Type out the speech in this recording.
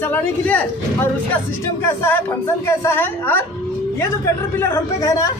चलाने के लिए, और उसका सिस्टम कैसा है, फंक्शन कैसा है। और ये जो कैटरपिलर हॉलपैक है ना,